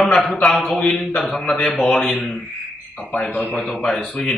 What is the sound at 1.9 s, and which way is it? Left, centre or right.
A man's voice, left.